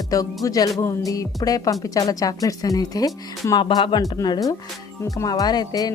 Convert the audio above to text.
దగ్గు జలుబు ఉంది, ఇప్పుడే పంపించాలా చాక్లెట్స్ అని అయితే మా బాబు అంటున్నాడు. ఇంకా మా వారైతే.